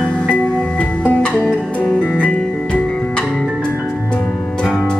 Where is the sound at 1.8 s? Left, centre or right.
Left.